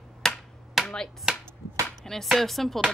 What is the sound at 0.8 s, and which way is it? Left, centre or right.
Chopping, centre.